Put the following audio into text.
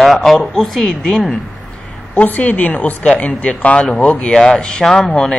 और उसी दिन उसका इंतकाल हो गया। शाम होने।